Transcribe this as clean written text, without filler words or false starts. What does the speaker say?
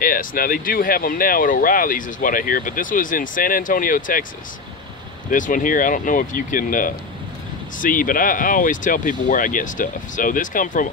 S. Now they do have them now at O'Reilly's is what I hear, but this was in San Antonio, Texas. This one here, I don't know if you can see, but I always tell people where I get stuff. So this come from